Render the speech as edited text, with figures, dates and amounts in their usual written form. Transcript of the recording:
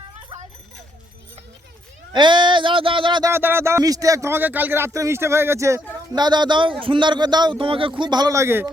এ দাঁড়া দাঁড়া দাঁড়া দাঁড়া দাঁড়া দাঁড়া, মিস্টেক, তোমাকে কালকে রাত্রে মিস্টেক হয়ে গেছে। দাও দাও দাও, সুন্দর করে দাও, তোমাকে খুব ভালো লাগে।